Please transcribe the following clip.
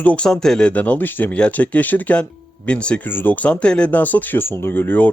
90 TL'den alış işlemi gerçekleştirirken 1890 TL'den satışa sunulduğu görülüyor.